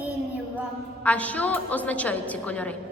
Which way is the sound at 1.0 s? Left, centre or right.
Centre.